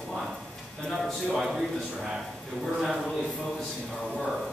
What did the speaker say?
one. And number two, I agree with Mr. Hack, that we're not really focusing our work.